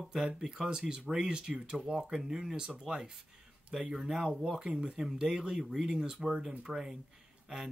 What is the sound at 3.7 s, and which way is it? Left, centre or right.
Speech, centre.